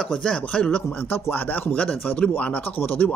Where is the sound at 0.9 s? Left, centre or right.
Left.